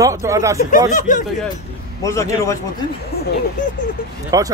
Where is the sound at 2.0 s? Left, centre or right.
Centre.